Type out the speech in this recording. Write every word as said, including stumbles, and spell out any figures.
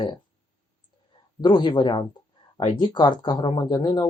Другий варіант. I D-картка громадянина.